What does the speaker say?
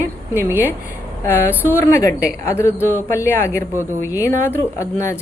ನಿಮಗೆ ಸೂರ್ಣಗಡ್ಡೆ ಅದರದ್ದು ಪಲ್ಯ ಆಗಿರ್ಬೋದು, ಏನಾದರೂ ಅದನ್ನ.